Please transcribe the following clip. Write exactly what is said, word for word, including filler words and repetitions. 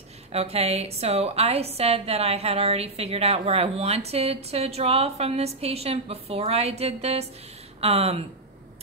Okay, so I said that I had already figured out where I wanted to draw from this patient before I did this. Um,